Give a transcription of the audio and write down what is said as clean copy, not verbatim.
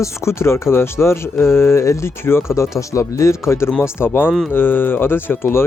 Scooter arkadaşlar, 50 kiloya kadar taşınabilir. Kaydırmaz taban, adet fiyatı olarak.